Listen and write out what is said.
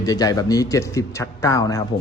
ใหญ่ๆแบบนี้ 70 ชัก 9 นะครับผม